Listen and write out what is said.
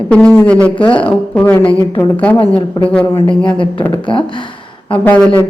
പിന്നെ ഇതിലേക്ക് ഉപ്പ് വേണമെങ്കിൽ ഇട്ട് കൊടുക്കുക, മഞ്ഞൾപ്പൊടി കുറവുണ്ടെങ്കിൽ അതിട്ട് കൊടുക്കുക. അപ്പോൾ അതിൽ.